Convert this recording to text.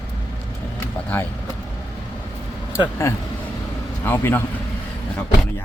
ปลาไทย เอาพี่น้องนะครับขออนุญาต